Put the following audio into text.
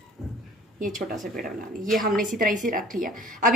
ये छोटा सा पेड़ा बना लिया, ये हमने इसी तरह इसे रख लिया। अब।